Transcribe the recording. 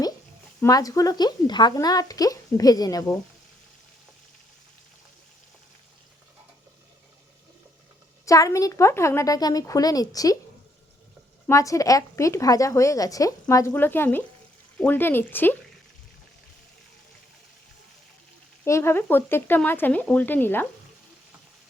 মাছগুলোকে ঢাকনা আটকে ভেজে নেব। 4 মিনিট পর ঢাকনাটাকে আমি খুলে নিচ্ছি। মাছের এক পিঠ ভাজা হয়ে গেছে। মাছগুলোকে আমি উল্টে নিচ্ছি। এইভাবে প্রত্যেকটা মাছ আমি উল্টে নিলাম।